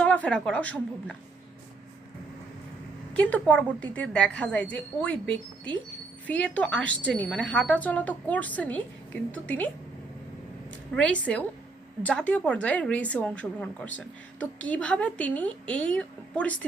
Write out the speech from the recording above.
চলাফেরা করাও সম্ভব না। কিন্তু পরবর্তীতে দেখা যায় যে ওই ব্যক্তি ফিরে তো আসছেনই, মানে হাঁটা চলা তো করছেনই, কিন্তু তিনি রেসেও, জাতীয় পর্যায়ে রেসেও অংশগ্রহণ করছেন। তো কিভাবে তিনি এই পরিস্থিতি